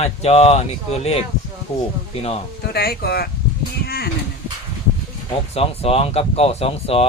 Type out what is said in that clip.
จอนี่คือเลขธูปพี่น้อง ตัวใดก็ที่ห้านั่นน่ะ 622กับ922